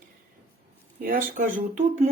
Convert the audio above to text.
Я ж кажу, тут.